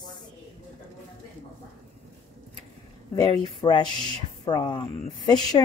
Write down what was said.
Very fresh from fishermen.